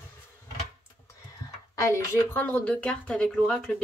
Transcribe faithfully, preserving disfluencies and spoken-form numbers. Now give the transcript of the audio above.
Allez, je vais prendre deux cartes avec l'oracle.